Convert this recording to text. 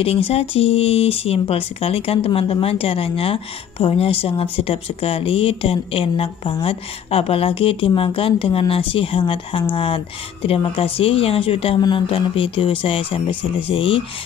Piring saji, simpel sekali kan teman-teman caranya. Baunya sangat sedap sekali dan enak banget, apalagi dimakan dengan nasi hangat-hangat. Terima kasih yang sudah menonton video saya sampai selesai.